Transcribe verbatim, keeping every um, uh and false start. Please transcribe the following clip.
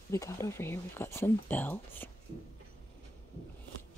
We got over here, we've got some bells.